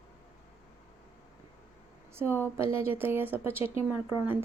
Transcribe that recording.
So ಪಲ್ಯ ಜೊತೆಗೆ ಸ್ವಲ್ಪ ಚಟ್ನಿ ಮಾಡ್ಕೊಳ್ಳೋಣ ಅಂತ.